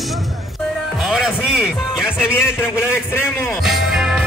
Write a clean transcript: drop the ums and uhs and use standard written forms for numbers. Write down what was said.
Ahora sí, ya se viene el triangular extremo.